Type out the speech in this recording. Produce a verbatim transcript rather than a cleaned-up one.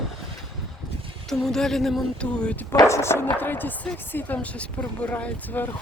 Тому далі не монтують. Бачу, що на третій секції там щось прибирають зверху.